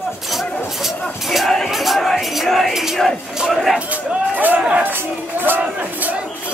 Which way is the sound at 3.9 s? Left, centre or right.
Right.